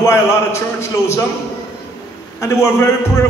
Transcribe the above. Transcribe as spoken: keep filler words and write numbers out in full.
Why a lot of church closed down? And they were very prayerful.